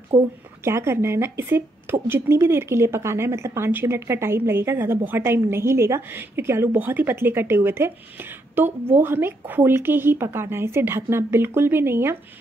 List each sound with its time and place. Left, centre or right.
0.1 s a woman's voice: right
0.7 s speech: right